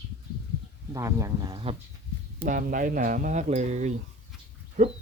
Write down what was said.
ด้ามอย่างหนาครับ ด้ามได้หนามากเลย ฮึบ